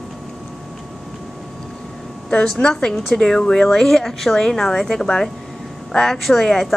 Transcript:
There's nothing to do, really, actually, now that I think about it. Actually, I thought.